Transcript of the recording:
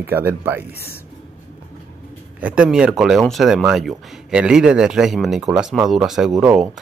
Del país. Este miércoles 11 de mayo, el líder del régimen Nicolás Maduro aseguró